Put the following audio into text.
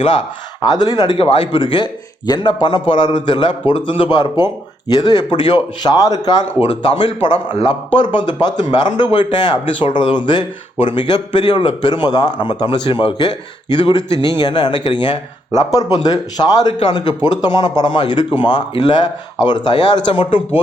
அதுலேயும் நடிக்க வாய்ப்பு இருக்குது. என்ன பண்ண போகிறாருன்னு தெரியல, பொறுத்திருந்து பார்ப்போம். எது எப்படியோ ஷாருக் கான் ஒரு தமிழ் படம் லப்பர் பந்து பார்த்து மிரண்டு போயிட்டேன் அப்படின்னு சொல்கிறது வந்து ஒரு மிகப்பெரிய உள்ள பெருமை தான் நம்ம தமிழ் சினிமாவுக்கு. இது குறித்து நீங்கள் என்ன நினைக்கிறீங்க? லப்பர் பந்து ஷாருக் கானுக்கு பொருத்தமான படமாக இருக்குமா, இல்லை அவர் தயாரித்த மட்டும்?